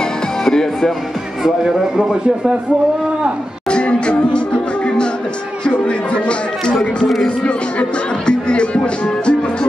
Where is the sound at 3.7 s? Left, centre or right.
Left.